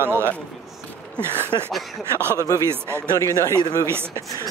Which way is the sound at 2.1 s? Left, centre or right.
Right.